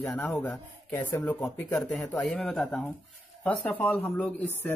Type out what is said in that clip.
जाना होगा कैसे हम लोग कॉपी करते हैं। तो आइए मैं बताता हूँ। First of all हम लोग इस सेल